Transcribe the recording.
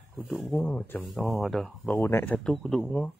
Kuduk bunga macam oh, ada. Baru naik satu kuduk bunga.